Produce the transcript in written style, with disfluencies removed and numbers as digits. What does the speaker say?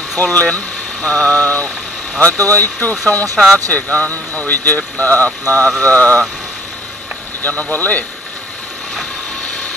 4 lane, হয়তো একটু সমস্যা আছে, কারণ ওই যে আপনার কি যেন বলে।